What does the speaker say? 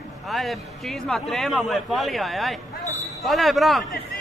Ajde, čizma, trema mu je, falija je, aj. Falija je Branko.